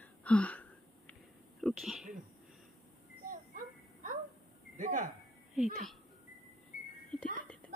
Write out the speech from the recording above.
हाँ, रुकिए। देखा? Etu. Etu, etu, etu.